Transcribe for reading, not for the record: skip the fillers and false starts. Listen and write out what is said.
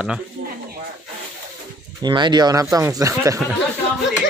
เนาะ มีไม้เดียวนะครับต้อง